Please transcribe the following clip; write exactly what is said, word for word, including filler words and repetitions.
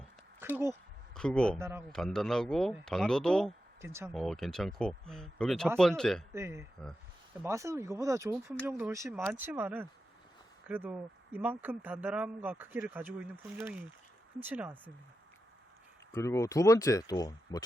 크고 크고 단단하고 단단하고 네, 당도도 괜찮고. 어, 괜찮고. 네. 여기 첫 맛은- 번째. 네. 네. 맛은 이거보다 좋은 품종도 훨씬 많지만은 그래도 이만큼 단단함과 크기를 가지고 있는 품종이 흔치는 않습니다. 그리고 두 번째 또 뭐.